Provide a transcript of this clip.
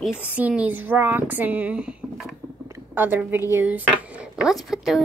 You've seen these rocks in other videos. But let's put